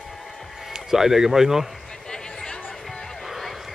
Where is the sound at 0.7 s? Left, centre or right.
Centre.